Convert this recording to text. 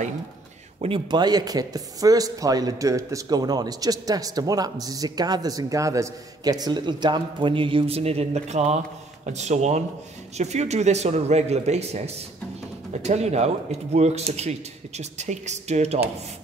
When you buy a kit, the first pile of dirt that's going on is just dust. And what happens is it gathers and gathers, gets a little damp when you're using it in the car and so on. So if you do this on a regular basis, I tell you now, it works a treat. It just takes dirt off.